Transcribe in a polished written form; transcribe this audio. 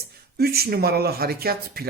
3 numaralı harekat planı.